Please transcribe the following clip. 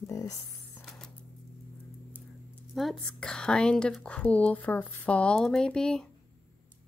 This, that's kind of cool for fall, maybe.